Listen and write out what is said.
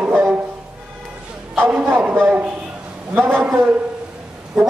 Guda uku, abubuwa guda uku. Na farko.